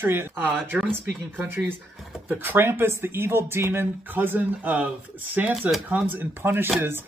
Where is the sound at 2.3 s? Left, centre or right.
Right.